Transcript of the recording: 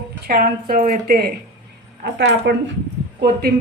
छान चव येते. आता आपण कोथिंबीर.